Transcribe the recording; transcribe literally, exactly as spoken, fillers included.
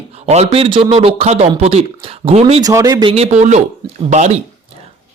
অল্পের জন্য রক্ষা দম্পতির। ঘূর্ণিঝড়ে ভেঙে পড়ল বাড়ি।